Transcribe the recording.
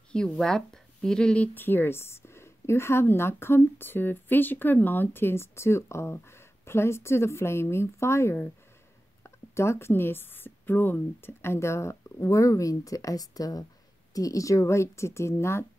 He wept bitterly tears. You have not come to physical mountains, to a place to the flaming fire. Darkness bloomed and the whirlwind as the Israelites did not.